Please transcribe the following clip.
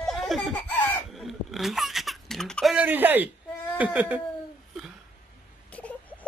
Ano ni Say?